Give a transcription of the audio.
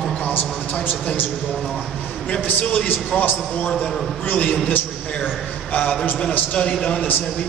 Microcosm of the types of things that are going on. We have facilities across the board that are really in disrepair. There's been a study done that said we